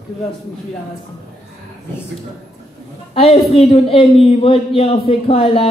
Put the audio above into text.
Du wirst mich wieder hassen. Alfred und Emmy wollten ihrer Fäkalei.